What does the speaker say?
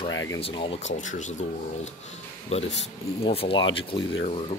Dragons in all the cultures of the world, but if morphologically they were